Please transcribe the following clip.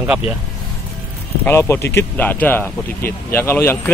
Lengkap ya. Kalau body kit nggak ada body kit ya. Kalau yang